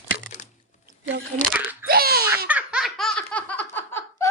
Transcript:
Jag kan inte.